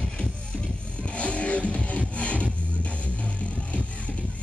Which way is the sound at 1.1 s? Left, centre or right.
Left.